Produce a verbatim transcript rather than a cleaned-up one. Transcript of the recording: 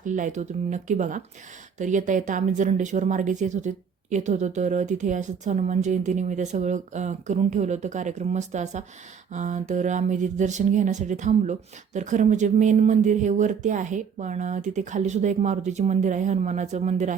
आहे, तो तुम्ही नक्की बघा. तर येता येता आम्ही जरंडेश्वर मार्गेच येत होते येत होतो. तर तिथे असंच हनुमान जयंतीनिमित्त सगळं करून ठेवलं होतं कार्यक्रम मस्त असा. तर आम्ही तिथे दर्शन घेण्यासाठी थांबलो. तर खरं म्हणजे मेन मंदिर हे वरती आहे, पण तिथे खालीसुद्धा एक मारुतीचे मंदिर आहे, हनुमानाचं मंदिर आहे.